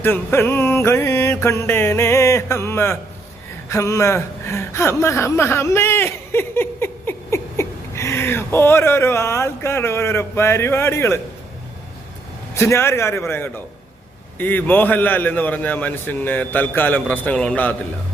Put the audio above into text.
പെൺകൾ കണ്ടേനെ അമ്മ അമ്മ അമ്മ അമ്മ അമ്മേ. ഓരോരോ ആൾക്കാരുടെ ഓരോരോ പരിപാടികൾ. പക്ഷെ ഞാനൊരു കാര്യം പറയാം കേട്ടോ, ഈ മോഹൻലാൽ എന്ന് പറഞ്ഞ മനുഷ്യന് തൽക്കാലം പ്രശ്നങ്ങൾ ഉണ്ടാകത്തില്ല.